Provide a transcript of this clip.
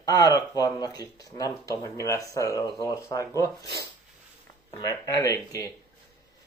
Árak vannak itt, nem tudom, hogy mi lesz erről az országból, mert eléggé.